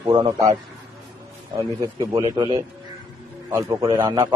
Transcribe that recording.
পুরোনো কাজ, আমার মিসেসকে বলে টলে অল্প করে রান্না।